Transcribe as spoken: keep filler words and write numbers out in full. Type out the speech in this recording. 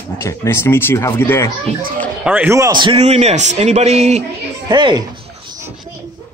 Okay, nice to meet you. Have a good day. All right, who else? Who did we miss? Anybody? Hey.